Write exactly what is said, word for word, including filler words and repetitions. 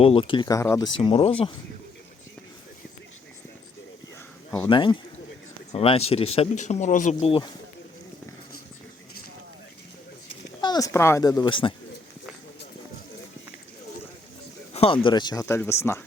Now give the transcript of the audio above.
Було кілька градусів морозу. Вдень, ввечері ще більше морозу було. Але справа йде до весни. О, до речі, готель "Весна".